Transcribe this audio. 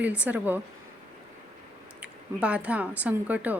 सर्व बाधा, संकट.